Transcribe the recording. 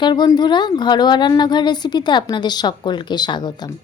নমস্কার বন্ধুরা, ঘরোয়া রান্নাঘর রেসিপিতে আপনাদের সকলকে স্বাগতম।